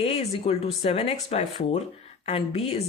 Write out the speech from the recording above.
A is equal to 7x by 4 and B is